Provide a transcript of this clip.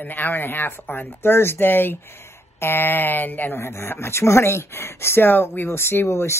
An hour and a half on Thursday, and I don't have that much money, so we will see. We will